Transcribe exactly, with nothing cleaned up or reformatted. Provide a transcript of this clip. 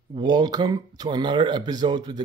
Welcome to another episode with the